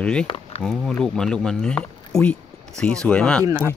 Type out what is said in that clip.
ดูดิโอ้ลูกมันลูกมันนี่อุ้ยสีสวยมาก ลองชิมนะครับ อุ้ย